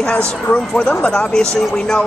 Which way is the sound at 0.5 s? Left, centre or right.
Left.